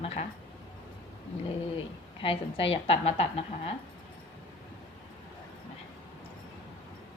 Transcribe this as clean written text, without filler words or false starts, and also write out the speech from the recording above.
นะคะ นี่เลย ใครสนใจอยากตัดมาตัดนะคะ